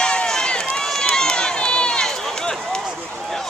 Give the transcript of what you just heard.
Doing good.